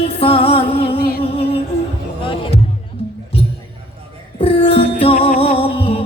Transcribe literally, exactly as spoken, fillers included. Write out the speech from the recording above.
สรร พระจอม